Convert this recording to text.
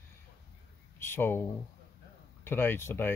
So today's the day.